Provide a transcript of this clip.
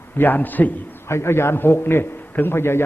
ญาณสี่ พญาญาณหกเนี่ยถึงพญา